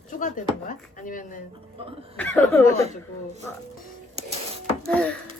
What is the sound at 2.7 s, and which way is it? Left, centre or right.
Speech, centre.